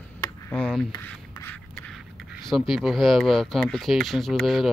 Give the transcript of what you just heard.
Some people have complications with it.